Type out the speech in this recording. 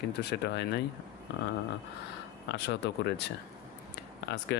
কিন্তু সেটা হয় নাই, আশাহত করেছে। আজকে।